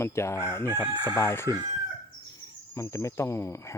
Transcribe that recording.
มันจะนี่ครับสบายขึ้น มันจะไม่ต้องหา